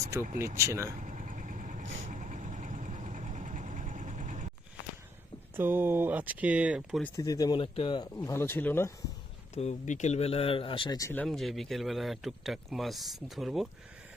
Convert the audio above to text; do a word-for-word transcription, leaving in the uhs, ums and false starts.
টোপ নিচ্ছে না। তো আজকে পরিস্থিতি তেমন একটা ভালো ছিল না। তো বিকেলবেলার আশায় ছিলাম যে বিকেলবেলা টুকটাক মাছ ধরবো।